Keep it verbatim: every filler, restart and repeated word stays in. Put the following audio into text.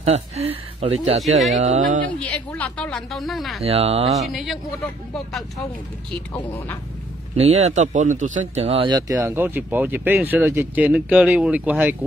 Ở đây chả thế à. Gì cũng là tao làm tao năng nè. Dạ. Xin này dân mua đâu cũng bao tao thông chỉ thông nè. Nếu tao bảo nó tụi sáng chẳng à, giờ thì có chỉ bảo chỉ bên sẽ là chỉ chỉ nó cơ li qua hai.